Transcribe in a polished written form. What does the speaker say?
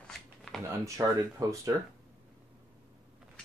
An Uncharted poster.